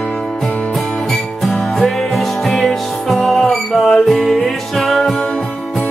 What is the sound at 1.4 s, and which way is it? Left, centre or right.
Music, centre.